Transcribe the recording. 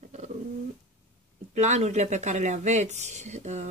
Planurile pe care le aveți.